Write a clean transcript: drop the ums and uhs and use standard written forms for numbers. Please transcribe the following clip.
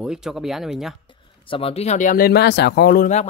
Bổ ích cho các bé nhà mình nhá. Sản phẩm tiếp theo thì em lên mã xả kho luôn bác.